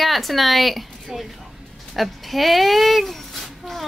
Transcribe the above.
Got tonight? Pig. A pig?